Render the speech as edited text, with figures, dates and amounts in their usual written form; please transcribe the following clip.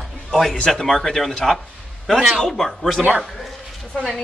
Oh, wait, is that the mark right there on the top? No, that's the old mark. Where's the mark? That's underneath.